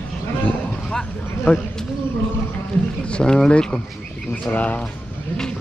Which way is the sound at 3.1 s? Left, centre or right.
Left.